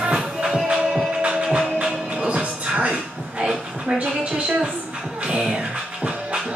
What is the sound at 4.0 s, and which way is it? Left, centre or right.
Speech, right.